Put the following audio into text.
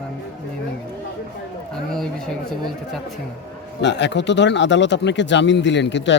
নিয়ে নেবেন। আমি ওই বিষয়ে কিছু বলতে চাচ্ছি না। না, এখন তো ধরেন আদালত আপনাকে জামিন দিলেন, কিন্তু।